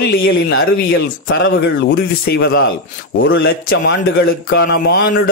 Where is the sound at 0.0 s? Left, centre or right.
Left.